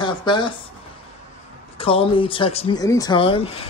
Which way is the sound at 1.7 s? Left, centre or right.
Centre.